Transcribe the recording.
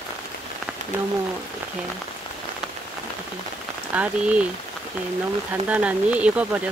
너무 이렇게 알이 너무 단단하니 익어버렸.